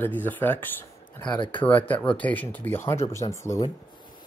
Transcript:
These effects and how to correct that rotation to be 100% fluid.